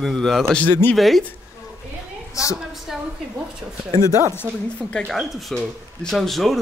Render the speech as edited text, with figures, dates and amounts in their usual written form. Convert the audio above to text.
Inderdaad. Als je dit niet weet. Oh, Erik, waarom hebben ze daar ook geen bordje of zo? Inderdaad, er staat ook niet van kijk uit of zo. Je zou zo de